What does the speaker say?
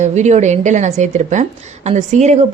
வீடியோட எண்டில் நான் சேர்த்துருப்பேன். அந்த சீரக